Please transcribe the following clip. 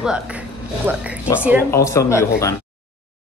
Look, look. Do you see them? I'll film you, hold on.